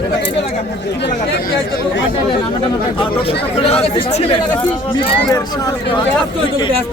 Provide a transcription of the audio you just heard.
দর্শক, আপনারা দেখছিলেন মিরপুরের শাহ বাজার থেকে।